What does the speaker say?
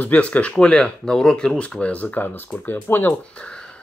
Узбекской школе на уроке русского языка, насколько я понял.